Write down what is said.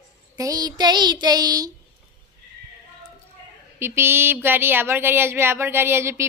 তেই তেই তেই পিপি গাড়ি, আবার গাড়ি আসবে, আবার গাড়ি আসবে।